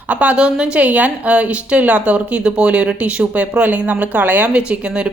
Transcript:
അപ്പോൾ അതൊന്നും ചെയ്യാൻ ഇഷ്ടമില്ലാത്തവർക്ക് ഇതുപോലെ ഒരു ടിഷ്യൂ പേപ്പറോ അല്ലെങ്കിൽ നമ്മൾ കളയാൻ വെച്ചിരിക്കുന്ന ഒരു